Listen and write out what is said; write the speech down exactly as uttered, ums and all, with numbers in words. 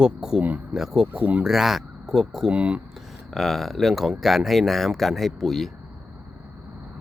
ควบคุมนะควบคุมรากควบคุม เอ่อเรื่องของการให้น้ำการให้ปุ๋ย